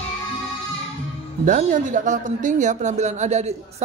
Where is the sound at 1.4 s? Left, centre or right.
Right.